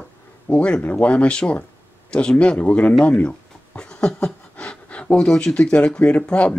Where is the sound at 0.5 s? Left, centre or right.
Centre.